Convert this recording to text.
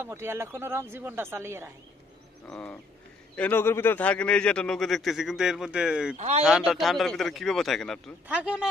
মোটামুটি আল্লাহ কোনো রকম জীবনটা চালিয়ে রাখে। এই নৌকার ভিতরে থাকেন, এই যে একটা নৌকা দেখতেছি, কিন্তু এর মধ্যে ঠান্ডার ভিতরে কিভাবে থাকেন আপনি? থাকে না।